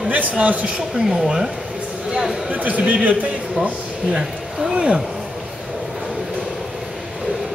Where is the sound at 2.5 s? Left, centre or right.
Right.